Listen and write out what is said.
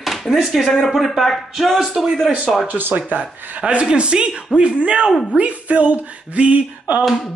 In this case, I'm going to put it back just the way that I saw it, just like that. As you can see, we've now refilled the